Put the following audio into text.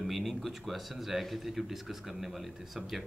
Remaining कुछ questions रह गए थे जो डिस्कस करने वाले थे सब्जेक्ट।